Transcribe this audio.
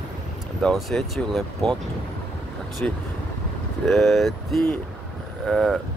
Da osjećaju lepotu. Znači, ti